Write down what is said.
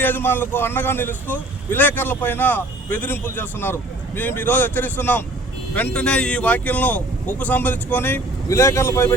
యజమానులకు అండగా నిలుస్తూ విలేకరుల పైన బెదిరింపులు చేస్తున్నారు. మేము ఈరోజు హెచ్చరిస్తున్నాం, వెంటనే ఈ వ్యాఖ్యలను ఉపసంహరించుకొని విలేకరులపై.